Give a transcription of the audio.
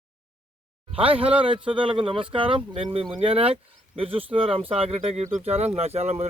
Hi hello రైతు సోదరులకు నమస్కారం. నేను మీ మున్యా నాయక్. మీరు చూస్తున్నారు హంస agritech YouTube channel. నా ఛానల్.